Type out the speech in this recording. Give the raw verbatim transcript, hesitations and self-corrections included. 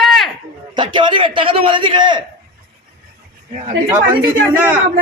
टक्केवारी भेटता का तुम्हाला तिकडे? आपण बी देऊ ना.